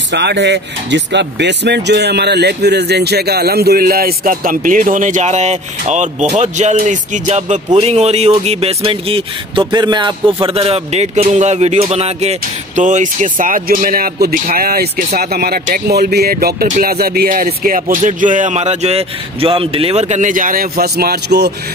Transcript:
Start है, जिसका basement जो है हमारा lake view residential का अल्हम्दुलिल्लाह इसका कंप्लीट होने जा रहा है और बहुत जल्द इसकी जब पूरिंग हो रही होगी बेसमेंट की तो फिर मैं आपको फर्दर अपडेट करूंगा वीडियो बना के। तो इसके साथ जो मैंने आपको दिखाया, इसके साथ हमारा टेक मॉल भी है, डॉक्टर प्लाजा भी है और इसके अपोजिट जो है हमारा जो है जो हम डिलीवर करने जा रहे हैं 1 मार्च को।